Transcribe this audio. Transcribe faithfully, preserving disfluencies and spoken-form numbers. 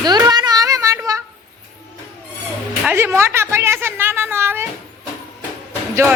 દુરવાનો આવે માંડવો? હજી મોટા પડ્યા છે ને નાનાનો આવે. જો.